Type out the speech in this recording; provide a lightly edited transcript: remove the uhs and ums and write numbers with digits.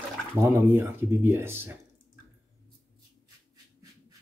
Mamma mia, che BBS.